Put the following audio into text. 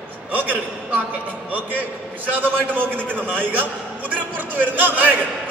Okay, ready? Okay. Okay. വിഷാദമായിട്ട് നോക്കി നിൽക്കുന്ന നായിക, കുതിരപ്പുറത്ത് വരുന്ന നായകൻ.